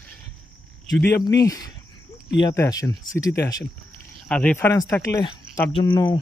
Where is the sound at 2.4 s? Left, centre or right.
Centre.